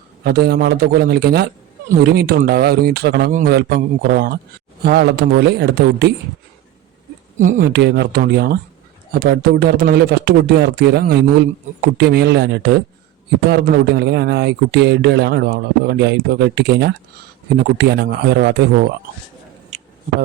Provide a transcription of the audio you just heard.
അത് നമ്മൾ അളത്ത പോലെ നൽകി കഴിഞ്ഞാൽ 1 മീറ്റർ ഉണ്ടാവുക. 1 മീറ്റർ കണക്കും അല്പം കുറവാണ്. ആ അളത്തം പോലെ അടുത്ത കുട്ടി മറ്റേ നിർത്തോണ്ടിയാണ്. അപ്പോൾ അടുത്ത കുട്ടി നിർത്തണമെങ്കിൽ ഫസ്റ്റ് കുട്ടി നിർത്തി തരാം. ഈ നൂൽ കുട്ടിയെ മേളിലാഞ്ഞിട്ട് ഇപ്പോൾ നിർത്തുന്ന കുട്ടിയെ നൽകാൻ ഞാൻ ആ കുട്ടിയെ ഇടകളാണ് ഇടുവാനുള്ളത്. അപ്പോൾ വണ്ടിയായി ഇപ്പോൾ കെട്ടിക്കഴിഞ്ഞാൽ പിന്നെ കുട്ടി അനങ്ങ വേറെ ഭാഗത്തേ പോവുക. അപ്പോൾ.